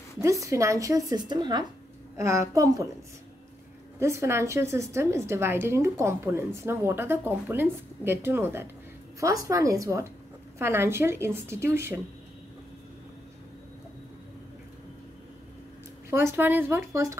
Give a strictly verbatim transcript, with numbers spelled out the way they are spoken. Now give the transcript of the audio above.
This financial system have uh, components. This financial system is divided into components. Now what are the components? Get to know that. First one is what? Financial institution. First one is what? First